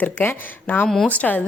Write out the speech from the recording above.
இருக்கேன். நான் மோஸ்ட்டாக.